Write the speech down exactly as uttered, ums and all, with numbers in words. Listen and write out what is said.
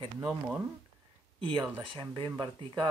Aquest gnomon i el deixem ben vertical.